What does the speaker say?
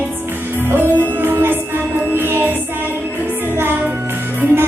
Улыбнулась мама мне, за руку взяла.